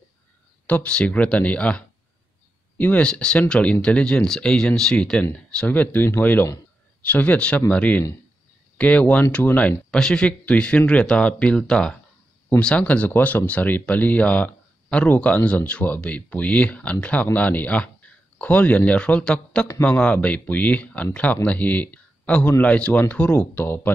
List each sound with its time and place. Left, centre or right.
0.7 s speech: centre
5.2 s speech: left
9.8 s speech: centre; by 23.9 s left